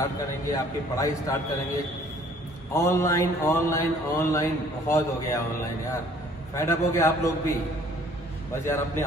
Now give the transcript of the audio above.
करेंगे, आपकी पढ़ाई स्टार्ट करेंगे। Online online online बहुत हो गया ऑनलाइन यार, फेड अप हो गया आप लोग भी। बस यार अपने।